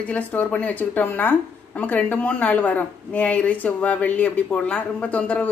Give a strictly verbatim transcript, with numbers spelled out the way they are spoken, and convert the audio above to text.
ஃப்ரிட்ஜில் ஸ்டோர் பண்ணி வச்சுக்கிட்டோம்னா நமக்கு ரெண்டு மூணு நாள் வரும். ஞாயிறு, செவ்வாய், வெள்ளி அப்படி போடலாம். ரொம்ப தொந்தரவு.